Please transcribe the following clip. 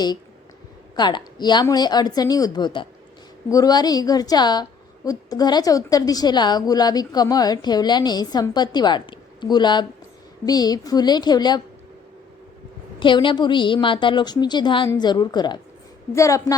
काढा, यामुळे अडचणी उद्भवतात. गुरुवारी घराच्या उत्तर दिशेला गुलाबी कमळ ठेवल्याने संपत्ती वाढते. गुलाबी फुले ठेवण्यापूर्वी माता लक्ष्मीचे ध्यान जरूर करावे. जर आपणा.